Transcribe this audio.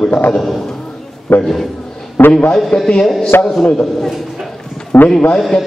बेटा आ जाओ, बैठ जाओ। मेरी वाइफ कहती है, सारे सुनो इधर, मेरी वाइफ कहती।